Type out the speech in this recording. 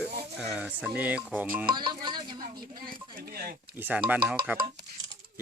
เสน่ห์ของ อีสานบ้านเฮาครับ